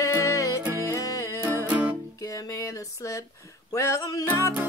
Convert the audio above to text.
Give me the slip. Well, I'm not the